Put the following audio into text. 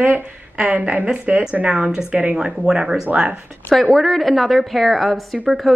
And I missed it, so now I'm just getting like whatever's left. So I ordered another pair of Superko